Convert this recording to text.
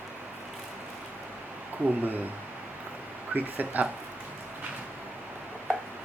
คู่มือ Quick Setup.